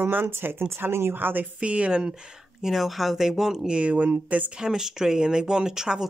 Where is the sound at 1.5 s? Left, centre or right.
Centre.